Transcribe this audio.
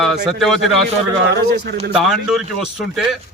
సత్యవతి రాథోడ్ గారు తాండూరుకి వస్తుంటే.